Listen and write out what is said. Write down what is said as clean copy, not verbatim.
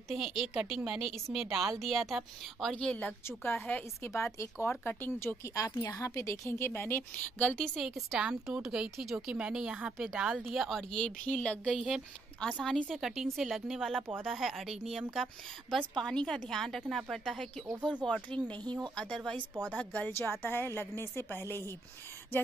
हैं एक कटिंग मैंने इसमें डाल दिया था और ये लग चुका है। इसके बाद एक और कटिंग जो कि आप यहाँ पे देखेंगे, मैंने गलती से एक स्टैम्प टूट गई थी जो कि मैंने यहाँ पे डाल दिया और ये भी लग गई है। आसानी से कटिंग से लगने वाला पौधा है अडेनियम का। बस पानी का ध्यान रखना पड़ता है कि ओवर वाटरिंग नहीं हो, अदरवाइज़ पौधा गल जाता है लगने से पहले ही।